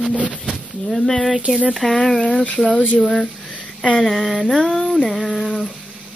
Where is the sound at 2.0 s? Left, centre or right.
Centre.